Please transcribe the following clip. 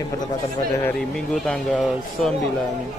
Bertepatan pada hari Minggu tanggal 9.